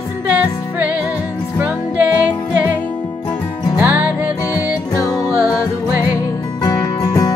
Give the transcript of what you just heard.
And best friends from day to day, and I'd have it no other way.